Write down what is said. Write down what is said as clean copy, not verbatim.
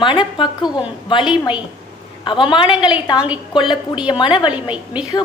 மனப்பக்குவம், வலிமை, அவமானங்களை தாங்கிக் கொள்ளக்கூடிய மன வலிமை மிக